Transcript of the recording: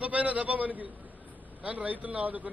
పైన దెబ్బ మనకి, కానీ రైతులను ఆదుకునే.